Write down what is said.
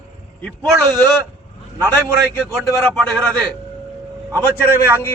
இப்பொழுது நடைமுறைக்கு கொண்டு வரப்படுகிறது. அமைச்சரவை.